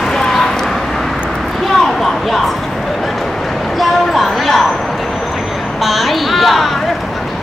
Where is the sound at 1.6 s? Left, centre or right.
Centre.